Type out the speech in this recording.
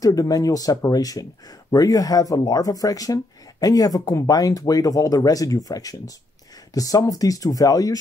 The manual separation, where you have a larva fraction and you have a combined weight of all the residue fractions. The sum of these two values